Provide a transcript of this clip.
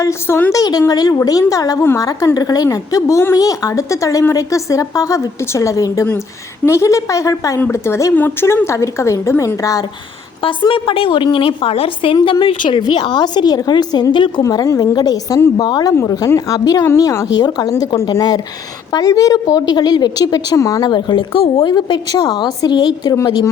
சொந்த இடங்களில் முடிந்த அளவு மரக்கன்றுகளை நட்டு பூமியை அடுத்த தலைமுறைக்கு சிறப்பாக விட்டுச் செல்ல வேண்டும். நெகிழி பைகள் பயன்படுத்துவதை முற்றிலும் தவிர்க்க வேண்டும் என்றார். பசுமைப்படை ஒருங்கிணைப்பாளர் செந்தமிழ்ச்செல்வி, ஆசிரியர்கள் செந்தில்குமரன், வெங்கடேசன், பாலமுருகன், அபிராமி ஆகியோர் கலந்து கொண்டனர். பல்வேறு போட்டிகளில் வெற்றி பெற்ற மாணவர்களுக்கு ஓய்வு பெற்ற ஆசிரியை திருமதி.